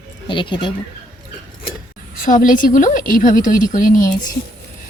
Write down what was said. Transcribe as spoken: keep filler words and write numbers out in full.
রেখে দেব। সব লেচিগুলো এইভাবে তৈরি করে নিয়েছি।